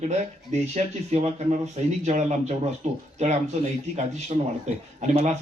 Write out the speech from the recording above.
देशाची सेवा करणारा सैनिक ज्यावेळेला आमच्याबरोबर असतो, त्यावेळेला आमचं नैतिक अधिष्ठान वाढतंय आणि मला असं.